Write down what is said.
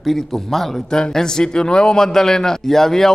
Espíritus malos y tal. En Sitio Nuevo Magdalena, y había